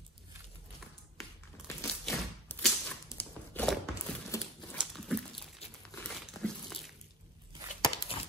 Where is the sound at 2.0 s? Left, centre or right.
Centre.